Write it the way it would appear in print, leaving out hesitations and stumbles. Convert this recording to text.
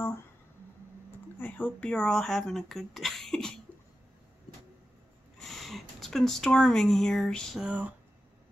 I hope you're all having a good day. It's been storming here, so.